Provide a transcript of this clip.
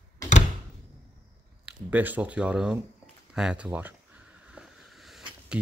5 sot yarım həyəti var.